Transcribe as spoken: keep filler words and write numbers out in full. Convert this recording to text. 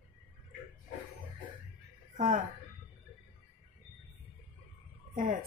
R S.